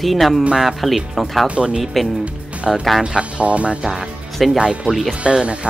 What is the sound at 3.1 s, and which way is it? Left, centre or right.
Speech, right.